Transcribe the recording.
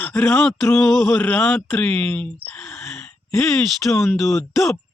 ರಾತ್ರೋ ರಾತ್ರಿ ಇಷ್ಟೊಂದು ದಪ್ಪ.